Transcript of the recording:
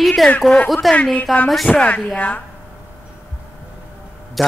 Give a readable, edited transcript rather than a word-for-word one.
Leader को उतरने का मशवरा दिया।